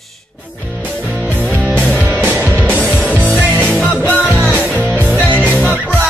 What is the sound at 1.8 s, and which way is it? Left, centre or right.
Music, left.